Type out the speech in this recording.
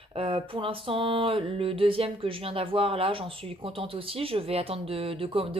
Pour l'instant, le deuxième que je viens d'avoir, là, j'en suis contente aussi. Je vais attendre de